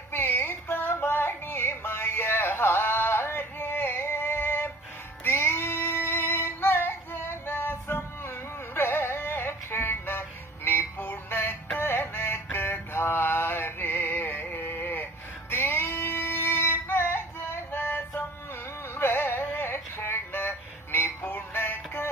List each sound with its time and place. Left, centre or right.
0.1 s music: left
5.2 s female singing: left
8.7 s music: left
11.8 s synthetic singing: left
12.5 s music: left
18.9 s a sound: left